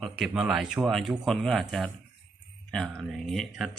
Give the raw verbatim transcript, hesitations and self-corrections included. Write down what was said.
พอเก็บมาหลายชั่วอายุคนก็อาจจะ อ่าอย่างนี้ชัด